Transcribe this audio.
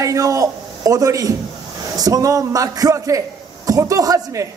の踊り、その幕開け、こと始め。